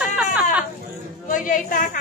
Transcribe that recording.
មកយាយតា។